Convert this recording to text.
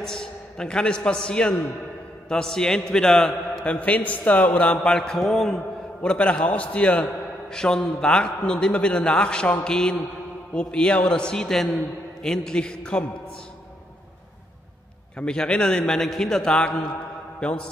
Dann kann es passieren, dass sie entweder beim Fenster oder am Balkon oder bei der Haustür schon warten und immer wieder nachschauen gehen, ob er oder sie denn endlich kommt. Ich kann mich erinnern, in meinen Kindertagen bei uns.